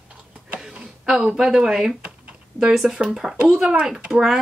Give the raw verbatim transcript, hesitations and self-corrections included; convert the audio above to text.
Oh, by the way, those are from Pri- all the like brand.